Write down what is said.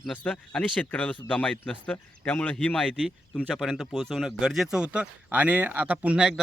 नसतं आणि शेतकऱ्याला सुद्धा माहीत नसतं. त्यामुळं ही माहिती तुमच्यापर्यंत पोहोचवणं गरजेचं होतं. आणि आता पुन्हा एकदा.